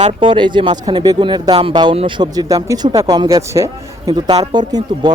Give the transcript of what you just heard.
তারপর এই যে মাঝখানে বেগুনের দাম বা অন্য সবজির দাম কিছুটা কম গেছে, কিন্তু তারপর কিন্তু।